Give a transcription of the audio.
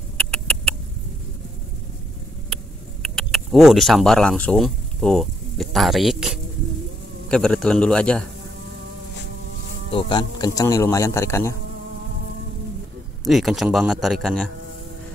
Disambar langsung. Tuh, ditarik. Oke, biar ditelan dulu aja. Tuh kan, kenceng nih lumayan tarikannya. Wih, kenceng banget tarikannya.